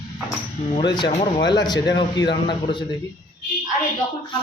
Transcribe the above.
মরেছে, আমার ভয় লাগছে। দেখো কি রান্না করেছে দেখি। আরে যখন।